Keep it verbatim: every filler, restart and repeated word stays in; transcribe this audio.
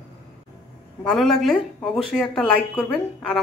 ভালো লাগলে অবশ্যই একটা লাইক করবেন আর।